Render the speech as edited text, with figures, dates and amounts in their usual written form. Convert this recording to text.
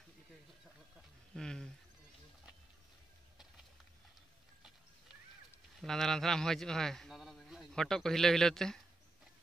ᱞᱟᱸᱫᱟ ᱞᱟᱸᱫᱟ ᱟᱢ ᱦᱚᱸ ᱦᱤᱡᱩᱜ ᱢᱮ, ᱦᱳᱭ᱾ ᱦᱚᱴᱚᱜ ᱠᱚ ᱦᱤᱞᱟᱹᱣ ᱦᱤᱞᱟᱹᱣ ᱛᱮ᱾